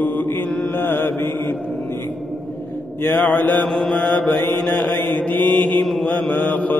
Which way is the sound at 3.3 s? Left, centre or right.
Left.